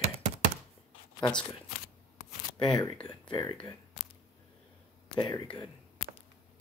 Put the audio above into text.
Okay. That's good. Very good, very good. Very good.